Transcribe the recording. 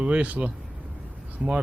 Вийшло. Хмар.